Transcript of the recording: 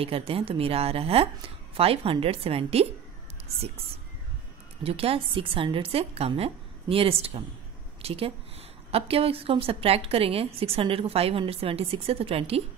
करते हैं तो मेरा आ रहा है 576, जो क्या है 600 से कम है, नियरेस्ट कम है, ठीक है। अब क्या हुआ, इसको हम सब्ट्रैक्ट करेंगे 600 को 576 से, तो 20।